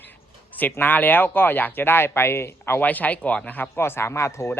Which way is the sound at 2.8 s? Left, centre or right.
Left.